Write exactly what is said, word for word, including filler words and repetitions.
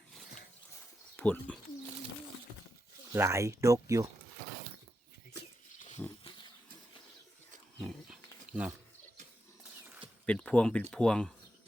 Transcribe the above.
ผุด หลายดกอยู่ เนาะ เป็นพวงเป็นพวง